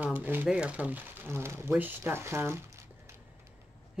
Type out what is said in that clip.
And they are from wish.com.